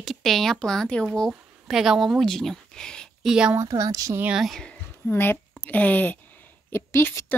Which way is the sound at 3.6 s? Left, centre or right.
Right.